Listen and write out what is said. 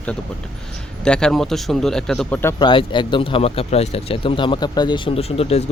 একটা দোপাট্টা, দেখার মতো সুন্দর একটা দোপাট্টা। প্রাইস একদম ধামাকা প্রাইস থাকছে, একদম ধামাকা প্রাইস। এই সুন্দর সুন্দর ড্রেসগুলো।